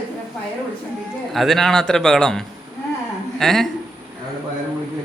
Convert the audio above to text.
പയറ് പൊളിച്ചോണ്ടിരിക്കുക. അതിനാണ് അത്ര ബഹളം? ഏ? അവിടെ പയറ് പൊളിക്കുക.